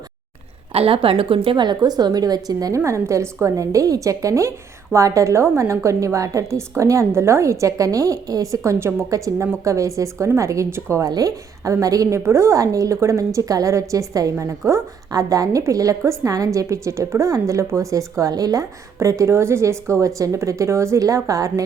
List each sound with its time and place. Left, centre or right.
1.1 s a woman's voice: right
11.0 s a woman's voice: right